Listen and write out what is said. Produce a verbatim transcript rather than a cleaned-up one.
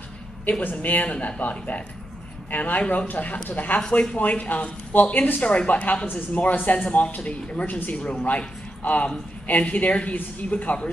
It was a man in that body bag. And I wrote to, ha- to the halfway point. Um, well, in the story, what happens is Maura sends him off to the emergency room, right? Um, and he there he's, he recovers.